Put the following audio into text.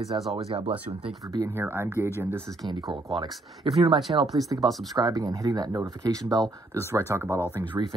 As always, God bless you and thank you for being here. I'm Gage and this is Candy Coral Aquatics. If you're new to my channel, please think about subscribing and hitting that notification bell. This is where I talk about all things reefing.